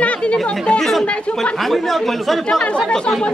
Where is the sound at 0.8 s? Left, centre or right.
Centre.